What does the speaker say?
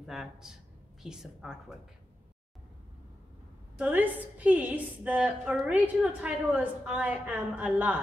That piece of artwork. So this piece, the original title is I Am Alive.